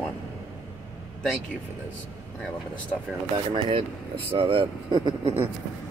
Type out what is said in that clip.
Thank you for this. I got a little bit of stuff here on the back of my head. I saw that.